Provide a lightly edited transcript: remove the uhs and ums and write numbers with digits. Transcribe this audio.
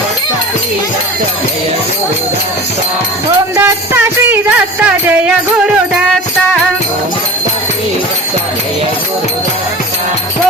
Om Datta Shri Datta Jaya Guru Datta.